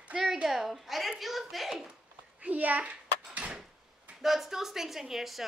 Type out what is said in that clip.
There we go. I didn't feel a thing. Yeah. Though it still stinks in here, so.